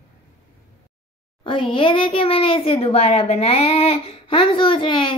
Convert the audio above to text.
और ये देखिए मैंने इसे दोबारा बनाया है। हम सोच रहे हैं।